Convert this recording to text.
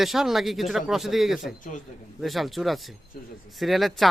দেশাল নাকি কিছুটা ক্রসের দিকে গেছে? দেশাল চুর আছে। সিরিয়ালের 4।